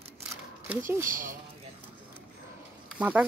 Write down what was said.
দেখেছিস মাথা।